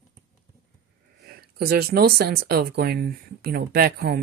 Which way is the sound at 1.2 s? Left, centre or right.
Right.